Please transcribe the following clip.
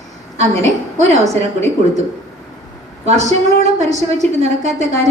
അങ്ങനെ ഒരവസരം കൂടി കൊടുത്തു. വർഷങ്ങളോളം പരിശ്രമിച്ചിട്ട് നടക്കാത്ത കാര്യം.